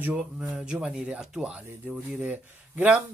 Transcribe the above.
giovanile attuale. Devo dire, gran